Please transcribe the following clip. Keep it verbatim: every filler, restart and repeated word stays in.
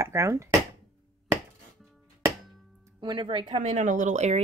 Background. Whenever I come in on a little area,